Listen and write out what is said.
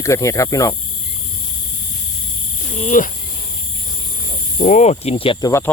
เกิดเหตุครับพี่น้อง โอ้กินเขียดจนว่า